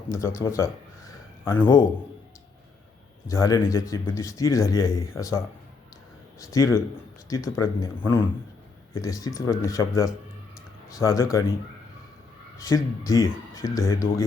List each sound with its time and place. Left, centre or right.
0.1 s speech: centre
3.2 s a man's voice: centre
6.4 s a man's voice: centre
12.6 s a man's voice: centre